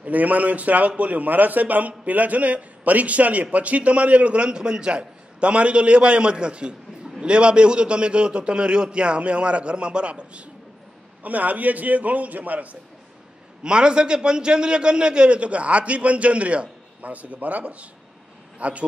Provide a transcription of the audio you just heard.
એટલે એમાંનો એક શ્રાવક બોલ્યો, મહારાજ સાહેબ આમ પેલા છે ને પરીક્ષા લે પછી તમારી આગળ ગ્રંથ વંચાય, તમારી તો લેવા એમ જ નથી, લેવા બેહું તો તમે ગયો તો તમે રહ્યો ત્યાં, અમે અમારા ઘરમાં બરાબર છે, અમે આવીએ છીએ ઘણું છે. મહારાજ સાહેબ કે પંચેન્દ્રિય કરને કહેવાય? તો કે હાથી પંચેન્દ્રિય. મહારાજ સાહેબ કે બરાબર છે. આ.